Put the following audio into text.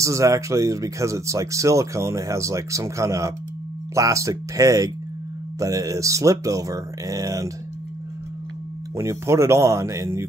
This is actually because it's like silicone, it has like some kind of plastic peg that it is slipped over, and when you put it on and you